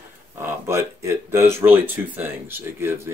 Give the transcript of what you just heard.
But it does really two things. It gives the